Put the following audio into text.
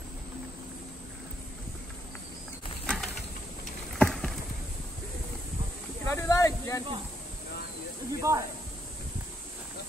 Can I do that again? You buy it.